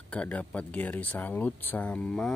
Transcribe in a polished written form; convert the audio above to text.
Kak dapat Gary Salut sama.